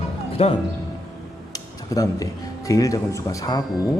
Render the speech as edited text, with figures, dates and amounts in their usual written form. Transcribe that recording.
그 다음, 자, 그 다음 이제 제일 작은 수가 4고.